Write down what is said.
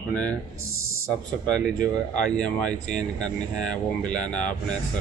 आपने सबसे पहले जो IMEI change करनी है वो मिलाना आपने।